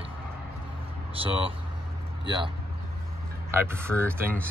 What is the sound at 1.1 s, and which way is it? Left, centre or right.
Speech, centre.